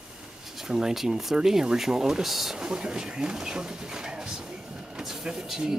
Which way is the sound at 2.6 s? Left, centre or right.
Centre.